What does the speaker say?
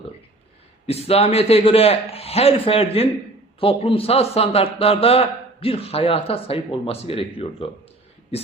İslamiyet'e göre her ferdin toplumsal standartlarda bir hayata sahip olması gerekiyordu.